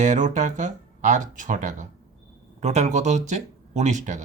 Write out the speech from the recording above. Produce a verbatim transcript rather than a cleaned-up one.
তেরো টাকা আর ছ টাকা, টোটাল কত হচ্ছে? উনিশ টাকা।